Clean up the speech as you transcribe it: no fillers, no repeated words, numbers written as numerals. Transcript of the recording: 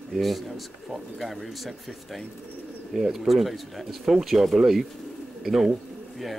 Yeah. You know, it's quite a good going really. We sent 15. Yeah, it's brilliant. Pleased with that. It's 40, I believe, in all. Yeah.